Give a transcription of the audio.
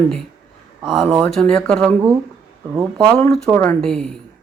ఆలోచన యొక్క రంగు రూపాలను చూడండి.